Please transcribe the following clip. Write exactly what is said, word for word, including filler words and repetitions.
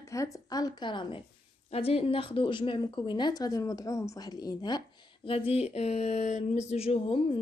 نكهة الكراميل. غادي ناخذ جميع المكونات، غادي نوضعوهم في واحد الإناء، غادي آه نمزجوهم.